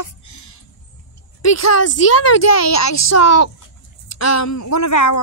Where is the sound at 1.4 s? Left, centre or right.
Left.